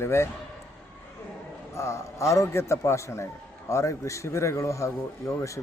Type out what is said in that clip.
ಆರೋಗ್ಯ ತಪಾಸಣೆ, ಆರೋಗ್ಯ ಶಿಬಿರಗಳು ಹಾಗೂ ಯೋಗ ಶಿಬಿರ.